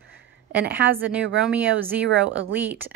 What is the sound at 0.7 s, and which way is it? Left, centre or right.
Speech, right.